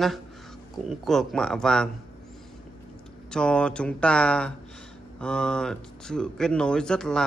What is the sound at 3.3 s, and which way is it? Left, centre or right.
A man's voice, centre.